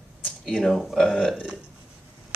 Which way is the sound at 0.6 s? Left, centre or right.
Centre.